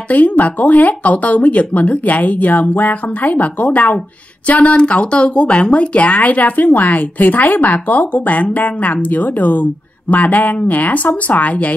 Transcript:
Tiếng bà cố hét, cậu Tư mới giật mình thức dậy, dòm qua không thấy bà cố đâu. Cho nên cậu Tư của bạn mới chạy ra phía ngoài thì thấy bà cố của bạn đang nằm giữa đường mà đang ngã sóng xoài vậy.